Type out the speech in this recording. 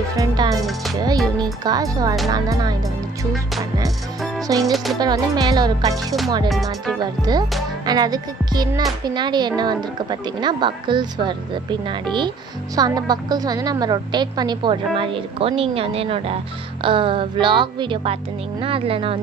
டிஃப்ரெண்ட்டாக இருந்துச்சு, யூனிக்காக. ஸோ அதனால தான் நான் இதை வந்து சூஸ் பண்ணேன். ஸோ இந்த ஸ்லிப்பர் வந்து மேலே ஒரு cut shoe model மாதிரி வருது. அண்ட் அதுக்கு பின்னாடி என்ன வந்திருக்கு பார்த்தீங்கன்னா பக்கிள்ஸ் வருது பின்னாடி. ஸோ அந்த பக்கிள்ஸ் வந்து நம்ம ரொட்டேட் பண்ணி போடுற மாதிரி இருக்கும். நீங்கள் வந்து என்னோடய வ்ளாக் வீடியோ பார்த்துருந்தீங்கன்னா அதில் நான் வந்து